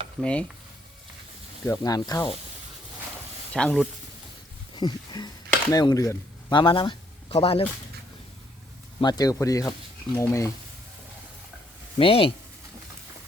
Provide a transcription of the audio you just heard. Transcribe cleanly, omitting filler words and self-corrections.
เม เกือบงานเข้า ช้างหลุด แม่วงเดือน มามานะมาเข้าบ้านเร็ว มาเจอพอดีครับ โมเม เม